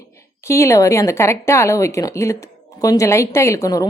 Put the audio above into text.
கீழே வரையும் அந்த கரெக்டாக அளவு வைக்கணும். இழுத்து கொஞ்சம் லைட்டாக இழுக்கணும்.